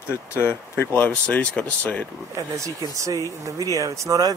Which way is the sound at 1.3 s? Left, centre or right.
Centre.